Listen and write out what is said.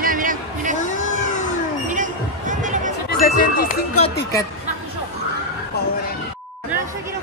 Mirá, mirá, mirá. Mirá, ¿dónde lo 75 tickets. Más que yo. Pobre. No, yo quiero.